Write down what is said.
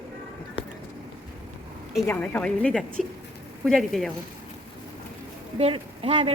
এই যে আমরা সবাই মিলে যাচ্ছি, পূজা দিতে যাব। হ্যাঁ।